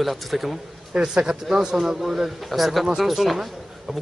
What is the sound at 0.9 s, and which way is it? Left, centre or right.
Speech, right.